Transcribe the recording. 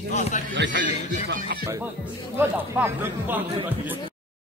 Eu dau, pac.